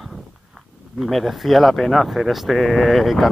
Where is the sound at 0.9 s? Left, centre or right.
Centre.